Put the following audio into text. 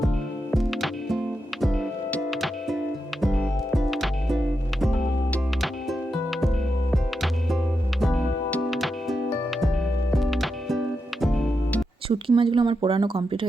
শুটকি মাছগুলো আমার পোড়ানো কমপ্লিট হয়ে।